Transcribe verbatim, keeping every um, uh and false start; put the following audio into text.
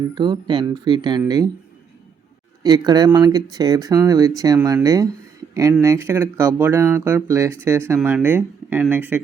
To ten feet అండి. ఇక్కడ మనకి చైర్స్ అనేది ఇచ్చామండి. అండ్ నెక్స్ట్ ఇక్కడ కబోర్డ్ అనేది కూడా ప్లేస్ చేసామండి. And next.